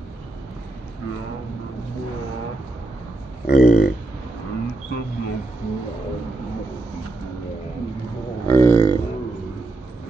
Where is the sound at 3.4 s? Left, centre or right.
Left.